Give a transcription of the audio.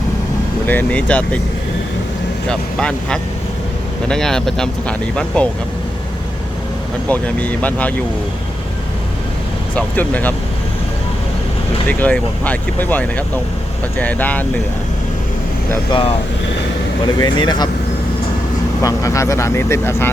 บริเวณนี้จะติด กับบ้านพัก พนักงานประจำสถานีบ้านโป่งครับ บ้านโป่งจะมีบ้านพักอยู่ 2 จุดนะครับ จุดที่เคยผมถ่ายคลิปบ่อยๆนะครับ ตรงประแจด้านเหนือ แล้วก็ บริเวณนี้นะครับ ฝั่งอาคารสถานีติดอาคาร